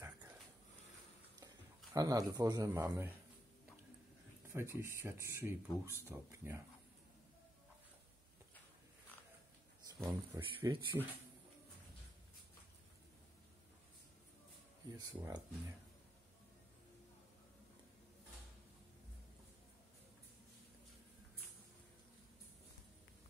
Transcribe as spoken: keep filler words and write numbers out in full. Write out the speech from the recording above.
Tak. A na dworze mamy dwadzieścia trzy i pół stopnia. Słonko świeci. Jest ładnie.